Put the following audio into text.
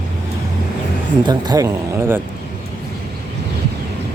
ทั้งแท่งแล้วก็